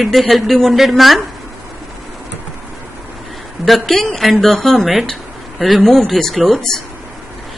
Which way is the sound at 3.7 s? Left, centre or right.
Centre.